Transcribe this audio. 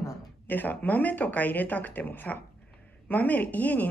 でさ、豆とか入れたくてもさ、豆家に。